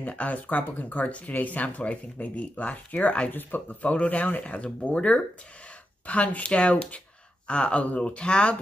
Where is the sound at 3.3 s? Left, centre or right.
Left.